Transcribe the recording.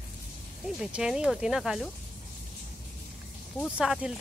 नहीं बेचैनी होती ना कालू, पूछ साथ हिलती।